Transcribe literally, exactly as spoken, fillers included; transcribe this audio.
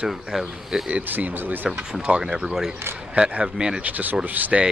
Have, have it seems, at least from talking to everybody, ha- have managed to sort of stay.